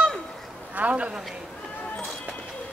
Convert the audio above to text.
Haal er dan niet.